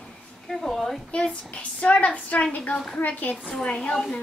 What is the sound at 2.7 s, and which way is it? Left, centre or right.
Speech, centre.